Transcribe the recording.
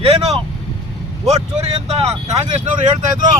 ಏನು ವೋಟ್ ಚೋರಿ ಅಂತ ಕಾಂಗ್ರೆಸ್ನವರು ಹೇಳ್ತಾ ಇದ್ರು.